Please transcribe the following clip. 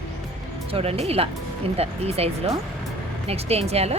చూడండి, ఇలా ఇంత ఈ సైజులో. నెక్స్ట్ ఏం చేయాలో.